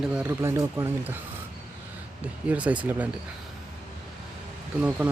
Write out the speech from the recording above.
വേറൊരു പ്ലാന്റ് നോക്കുകയാണെങ്കിൽ ഈ ഒരു സൈസിലെ പ്ലാന്റ് ഇത് നോക്കുകയാണെങ്കിൽ.